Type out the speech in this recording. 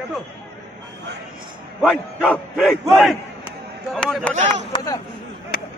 1, 2, 3, 1.